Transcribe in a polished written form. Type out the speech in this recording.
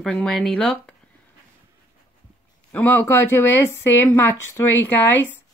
Bring any luck. And what we've got to do is same match three, guys.